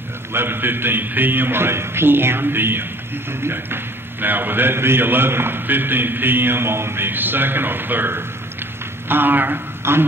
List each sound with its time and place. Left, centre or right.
0.3 s a man's voice: right